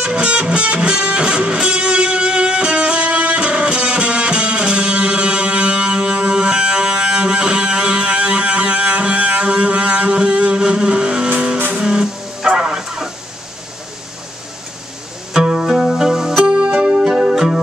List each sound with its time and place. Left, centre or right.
0.0 s music: centre
15.3 s music: centre
16.4 s music: right